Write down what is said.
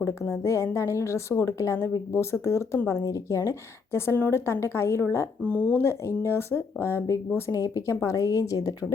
കൊടുക്കുന്നത്. എന്താണെങ്കിലും ഡ്രസ്സ് കൊടുക്കില്ല എന്ന് ബിഗ് ബോസ് തീർത്തും പറഞ്ഞിരിക്കുകയാണ്. ജസലിനോട് തന്റെ കയ്യിലുള്ള 3 ഇന്നേഴ്സ് ബിഗ് ബോസിനെ ഏൽപ്പിക്കാൻ പറയുകയും ചെയ്തിട്ടുണ്ട്.